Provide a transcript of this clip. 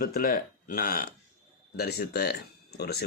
நான் தரிசித்த ஒரு.